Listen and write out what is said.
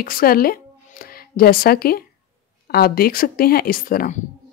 Mix कर लें, जैसा कि आप देख सकते हैं इस तरह।